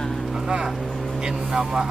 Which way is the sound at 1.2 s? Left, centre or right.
Right.